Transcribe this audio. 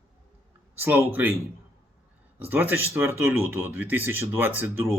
Слава Україні! З 24 лютого 2022